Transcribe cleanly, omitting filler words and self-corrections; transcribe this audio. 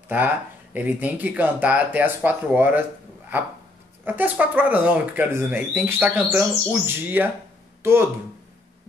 Tá? Ele tem que cantar até as 4 horas. Até as 4 horas não, o que eu quero dizer, né? Ele tem que estar cantando o dia todo.